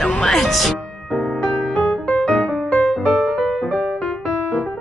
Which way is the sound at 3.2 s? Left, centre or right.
Centre.